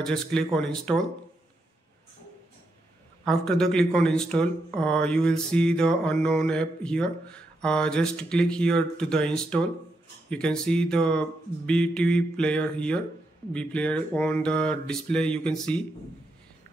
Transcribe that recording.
Just click on install. After the click on install, you will see the unknown app here. Just click here to the install. You can see the BTV player here, B player on the display you can see.